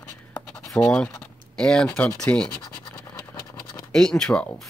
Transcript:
4, and 13. 8 and 12.